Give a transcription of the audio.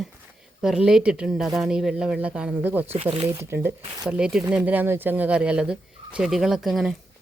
പെർലേറ്റ് ഇട്ടിട്ടുണ്ട്. അതാണ് ഈ വെള്ള വെള്ള കാണുന്നത്. കുറച്ച് പെർലേറ്റ് ഇട്ടിട്ടുണ്ട്. പെർലേറ്റ് ഇടുന്നത് എന്തിനാണെന്ന് വെച്ചാൽ നിങ്ങൾക്ക് അറിയാമല്ലോ, അത് ചെടികളൊക്കെ ഇങ്ങനെ.